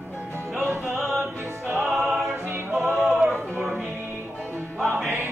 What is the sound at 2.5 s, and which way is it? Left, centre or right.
Music, right.